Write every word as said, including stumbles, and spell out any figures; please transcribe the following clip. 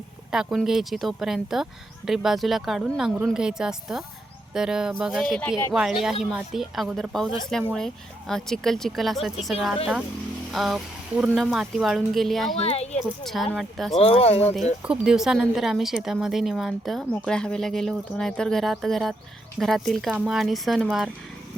टाकून घ्यायची, तोपर्यंत ड्रीप बाजूला काढून नांगरून घ्यायचं असतं. तर बघा किती वाळली आहे माती. अगोदर पाऊस असल्यामुळे चिखल चिखल असायचं सगळं, आता पूर्ण माती वाळून गेली आहे. खूप छान वाटतं असं मातीमध्ये. खूप दिवसानंतर आम्ही शेतामध्ये निवांत मोकळ्या हवेला गेलो होतो, नाहीतर घरात घरात घरातील कामं आणि सणवार.